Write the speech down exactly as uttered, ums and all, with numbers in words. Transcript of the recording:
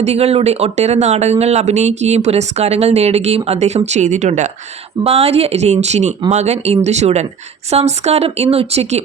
സമിതികളിലൂടെ ഒട്ടേറെ നാടകങ്ങളിൽ അഭിനയിക്കുകയും പുരസ്കാരങ്ങൾ നേടുകയും അദ്ദേഹം ചെയ്തിട്ടുണ്ട്. ഭാര്യ രഞ്ജിനി, മകൻ ഇന്ദുചൂഡൻ. സംസ്കാരം ഇന്ന് ഉച്ചയ്ക്ക്.